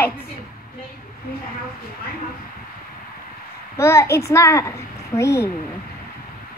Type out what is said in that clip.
You can clean the house in my house. But it's not clean.